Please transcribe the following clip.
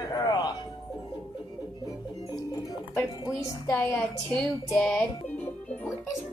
But at least I got two dead. What is